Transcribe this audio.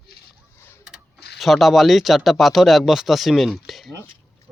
6টা বালি, 4টা পাথর, 1 বস্তা সিমেন্ট।